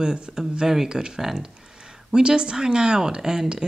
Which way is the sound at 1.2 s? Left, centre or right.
Centre.